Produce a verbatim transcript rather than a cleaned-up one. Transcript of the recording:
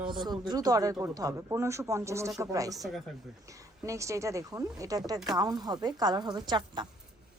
So দ্রুত order করতে হবে। পনেরোশো পঞ্চাশ টাকা প্রাইস। টাকা থাকবে। নেক্সট এটা দেখুন, এটা একটা গাউন হবে, কালার হবে চারটা।